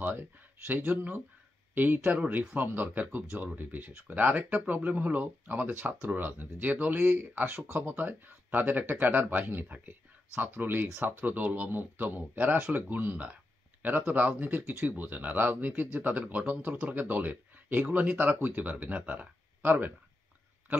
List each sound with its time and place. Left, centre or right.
0.0 s speech: right